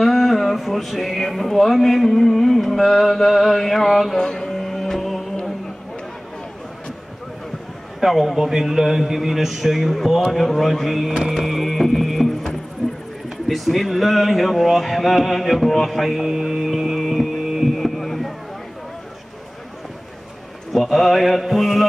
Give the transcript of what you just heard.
أنفسهم ومما لا يعلمون. أعوذ بالله من الشيطان الرجيم. بسم الله الرحمن الرحيم. وآية.